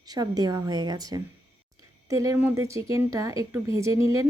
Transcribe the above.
সব দেওয়া হয়ে গেছে। তেলের মধ্যে চিকেনটা একটু ভেজে নিলেন।